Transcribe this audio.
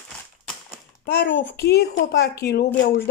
Parówki chłopaki lubią już.